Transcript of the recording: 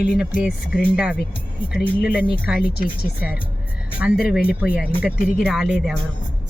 వెళ్ళిన place Grindavik. ఇక్కడ ఇల్లులన్నీ ఖాళీ చేసేసారు, అందరూ వెళ్ళిపోయారు, ఇంకా తిరిగి రాలేదు ఎవరు.